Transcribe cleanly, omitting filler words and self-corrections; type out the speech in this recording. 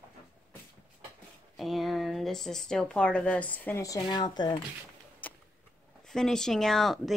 And this is still part of us finishing out the